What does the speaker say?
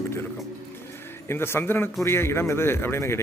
பெற்றிருக்கும். இந்த சந்திரனுக்குரிய இடம் எது அப்படின்னு.